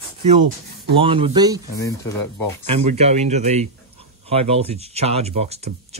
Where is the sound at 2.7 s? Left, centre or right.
Centre.